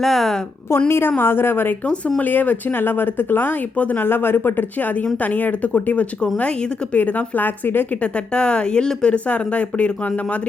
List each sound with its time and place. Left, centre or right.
0.0 s a woman's voice: centre
0.9 s a woman's voice: left
1.2 s a woman's voice: left
1.8 s speech: left
2.2 s speech: left
2.7 s speech: left
3.9 s speech: left
4.8 s speech: left
6.3 s speech: left
7.0 s speech: left
8.0 s speech: left
9.1 s speech: left